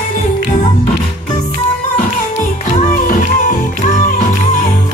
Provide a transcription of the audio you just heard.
कसम मैंने खाई है, खाई है।